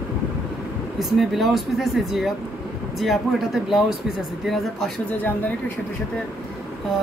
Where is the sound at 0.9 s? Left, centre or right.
Centre.